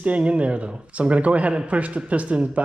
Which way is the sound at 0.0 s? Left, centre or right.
Right.